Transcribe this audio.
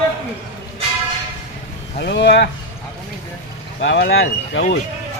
Hello, બાવાલાલ 14.